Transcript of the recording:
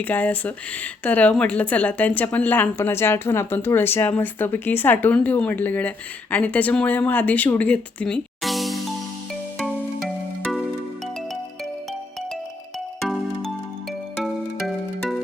काय असं. तर म्हटलं चला त्यांच्या पण लहानपणाच्या आठवण आपण थोड्याशा मस्तपैकी साठवून ठेवू म्हटलं गड्या. आणि त्याच्यामुळे मग आधी शूट घेत होती मी.